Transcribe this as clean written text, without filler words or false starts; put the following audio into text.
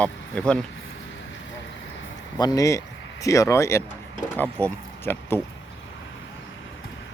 ให้เพิ่น วันนี้ที่101ครับผมจตุ